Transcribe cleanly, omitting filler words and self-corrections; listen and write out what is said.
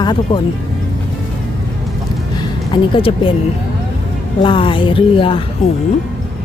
ทุกคน อันนี้ก็จะเป็น ลายเรือหงส์